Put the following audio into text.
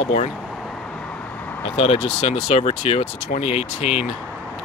Melbourne. I thought I'd just send this over to you. It's a 2018